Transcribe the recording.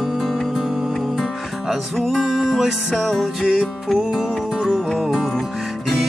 As ruas são de puro ouro.